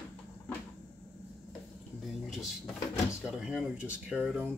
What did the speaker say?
And then it's got a handle, you just carry it on